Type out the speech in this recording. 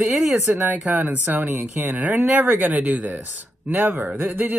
The idiots at Nikon and Sony and Canon are never going to do this. Never. They